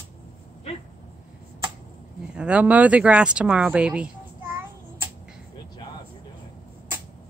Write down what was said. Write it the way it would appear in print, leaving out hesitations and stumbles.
Yeah, they'll mow the grass tomorrow, baby. Good job, you're doing it.